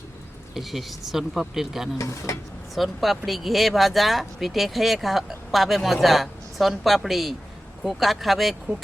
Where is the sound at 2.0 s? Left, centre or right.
Left.